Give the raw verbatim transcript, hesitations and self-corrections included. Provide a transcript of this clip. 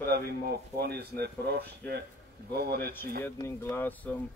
Pravimo ponizne prošnje, govoreći jednim glasom.